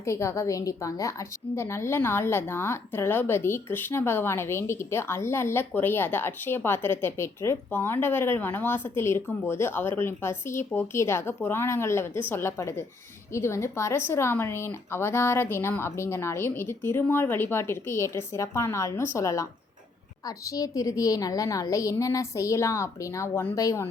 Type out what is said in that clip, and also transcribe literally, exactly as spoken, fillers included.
வாழ்க்கைக்காக வேண்டிப்பாங்க. இந்த நல்ல நாளில் தான் திரௌபதி கிருஷ்ண பகவானை வேண்டிக்கிட்டு அல்ல அல்ல குறையாத அட்சய பாத்திரத்தை பெற்று பாண்டவர்கள் வனவாசத்தில் இருக்கும்போது அவர்களின் பசியை போக்கியதாக புராணங்களில் வந்து சொல்லப்படுது. இது வந்து பரசுராமனின் அவதார தினம் அப்படிங்கிறனாலையும் இது திருமால் வழிபாட்டிற்கு ஏற்ற சிறப்பான நாள்னு சொல்லலாம். அட்சய திருதியை நல்ல நாளில் என்னென்ன செய்யலாம் அப்படின்னா one by one.